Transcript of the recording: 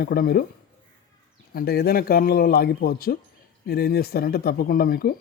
కూడా మీరు అంటే ఏదైనా కారణాల వల్ల ఆగిపోవచ్చు. మీరు ఏం చేస్తారంటే తప్పకుండా మీకు.